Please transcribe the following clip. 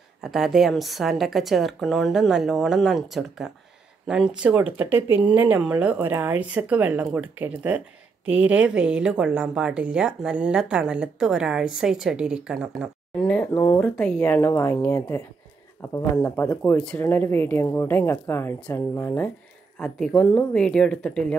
അതായത് എംസാൻഡൊക്കെ ചേർക്കണോണ്ട് നല്ലോണം നനച്ചു കൊടുക്കുക. നനച്ച് കൊടുത്തിട്ട് പിന്നെ നമ്മൾ ഒരാഴ്ചക്ക് വെള്ളം കൊടുക്കരുത്. തീരെ വെയിൽ കൊള്ളാൻ പാടില്ല. നല്ല തണലത്ത് ഒരാഴ്ച ഈ ചെടി ഇരിക്കണം. ഞാൻ 100 തൈയാണ് വാങ്ങിയത്. അപ്പോൾ വന്നപ്പോൾ അത് കുഴിച്ചിടുന്നൊരു വീഡിയോയും കൂടെ നിങ്ങൾക്ക് കാണിച്ചു തന്നാണ്. അധികമൊന്നും വീഡിയോ എടുത്തിട്ടില്ല.